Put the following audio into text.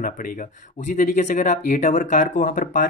पड़ेगा। उसी तरीके से अगर आप 8 our car को वहाँ पर पार्क